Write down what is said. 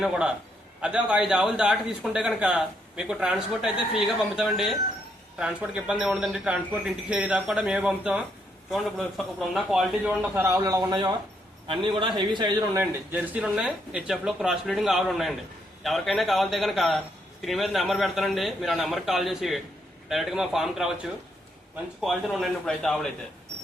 కూడా. అదే ఒక 5 ఆవులు దాటి తీసుకుంటే కనుక మీకు ట్రాన్స్పోర్ట్ అయితే ఫ్రీగా పంపుతామండి. ట్రాన్స్పోర్ట్కి ఇబ్బంది ఏమి ఉండదండి. ట్రాన్స్పోర్ట్ ఇంటికి చేరేదాకా కూడా మేమే పంపుతాం. చూడండి, ఇప్పుడు ఉన్న క్వాలిటీ చూడండి ఒకసారి ఆవులు ఎలా ఉన్నాయో. అన్నీ కూడా హెవీ సైజులు ఉన్నాయండి. జెర్సీలు ఉన్నాయి, హెచ్ఎఫ్లో క్రాస్ బ్రీడింగ్ ఆవులు ఉన్నాయండి. ఎవరికైనా కావాలంటే కనుక స్క్రీన్ మీద నెంబర్ పెడతానండి. మీరు ఆ నెంబర్కి కాల్ చేసి డైరెక్ట్గా మా ఫామ్కి రావచ్చు. మంచి క్వాలిటీలు ఉన్నాయండి ఇప్పుడు అయితే ఆవులు అయితే.